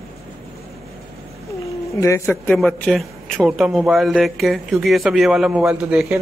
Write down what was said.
देख सकते हैं बच्चे छोटा मोबाइल देख के, क्योंकि ये सब ये वाला मोबाइल तो देखे।